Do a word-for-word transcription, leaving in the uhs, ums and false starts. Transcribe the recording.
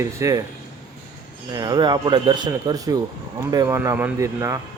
છે. અને હવે આપણે દર્શન કરશું અંબેમાના મંદિરના.